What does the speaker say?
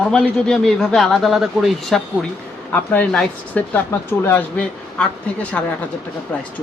Normally যদি আমি এইভাবে আলাদা আলাদা করে হিসাব করি, আপনার এই নাইফ সেটটা আপনার চলে আসবে 8 থেকে 8,500 টাকা প্রাইস।